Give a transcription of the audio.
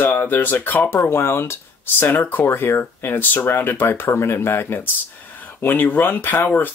There's a copper wound center core here, and it's surrounded by permanent magnets. When you run power